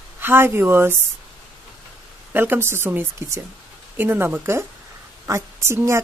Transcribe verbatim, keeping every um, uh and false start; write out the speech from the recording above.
Hi viewers, welcome to Sumi's Kitchen. ഇന്ന് നമുക്ക് അച്ചിങ്ങ.